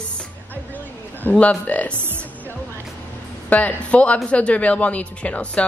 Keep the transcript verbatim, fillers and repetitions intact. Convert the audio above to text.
I really mean that. Love this. But full episodes are available on the YouTube channel, so.